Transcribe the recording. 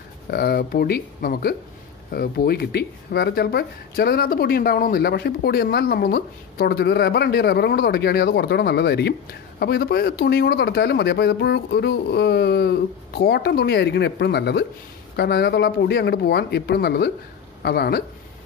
പൊടി നമുക്ക് പോയി കിട്ടി. വേറെ ചിലപ്പോൾ ചിലതിനകത്ത് പൊടി ഉണ്ടാവണമെന്നില്ല, പക്ഷേ ഇപ്പോൾ പൊടി എന്നാലും നമ്മളൊന്ന് തുടച്ചിട്ട് റബ്ബറുണ്ട്, ഈ റബ്ബറും കൂടെ തുടയ്ക്കുകയാണെങ്കിൽ അത് കുറച്ചുകൂടെ നല്ലതായിരിക്കും. അപ്പോൾ ഇതിപ്പോൾ തുണിയും കൂടെ തുടച്ചാലും മതി. അപ്പോൾ ഇതിപ്പോൾ ഒരു കോട്ടൺ തുണിയായിരിക്കണം എപ്പോഴും നല്ലത്, കാരണം അതിനകത്തുള്ള പൊടി അങ്ങോട്ട് പോകാൻ എപ്പോഴും നല്ലത് അതാണ്.